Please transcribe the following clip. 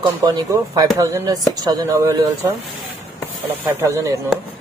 कम्पनीको 5000 र 6000 अभाइलेबल छ। पहिला 5000 हेर्नु।